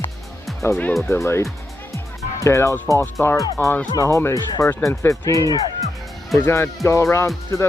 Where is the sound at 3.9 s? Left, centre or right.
Left.